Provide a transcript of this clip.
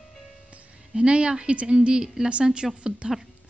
هنايا حيت عندي la ceinture في الظهر.